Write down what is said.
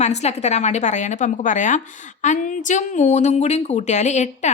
മനസ്സിലാക്കി തരാൻ വേണ്ടി പറയുകയാണ്. ഇപ്പം നമുക്ക് പറയാം, 5ഉം 3ഉം കൂടിയും കൂട്ടിയാൽ 8.